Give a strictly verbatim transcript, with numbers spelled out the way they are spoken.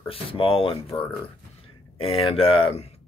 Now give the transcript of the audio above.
Small inverter. And um,